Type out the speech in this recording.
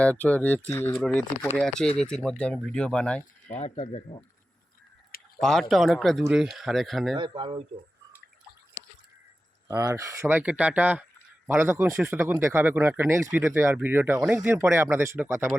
হচ্ছে রেতি, এগুলো রেতি পড়ে আছে, এই রেতির মধ্যে আমি ভিডিও বানাই। পাহাড়টা দেখো। পাহাড়টা অনেকটা দূরে। আর এখানে আর সবাইকে টাটা, ভালো থাকুন, সুস্থ থাকুন, দেখা হবে কোনো একটা নেক্সট ভিডিওতে। আর ভিডিওটা অনেক দিন পরে আপনাদের সাথে কথা বল।